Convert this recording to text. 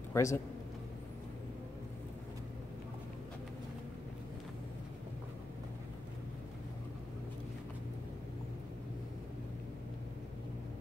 Where is it?